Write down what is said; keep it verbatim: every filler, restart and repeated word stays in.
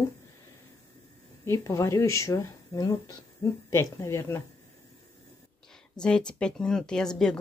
И поварю еще минут, ну, пять, наверное. За эти пять минут я сбегала.